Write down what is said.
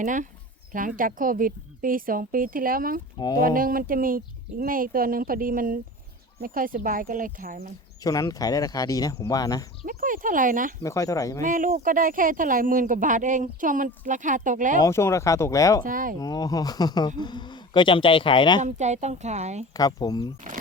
นะ หลังจากโควิดปี2 ปีที่แล้วมั้ง อ๋อ ตัวหนึ่งมันจะมีอีกแม่อีกตัวหนึ่งพอดีมันไม่ค่อยสบายก็เลยขายมัน ช่วงนั้นขายได้ราคาดีนะ ผมว่านะ ไม่ค่อยเท่าไหร่นะ ไม่ค่อยเท่าไหร่ใช่ไหม แม่ลูกก็ได้แค่เท่าไหร่หมื่นกว่าบาทเอง ช่วงมันราคาตกแล้ว อ๋อช่วงราคาตกแล้ว ใช่ อ๋อ ก็จำใจขายนะ จำใจต้องขาย ครับผม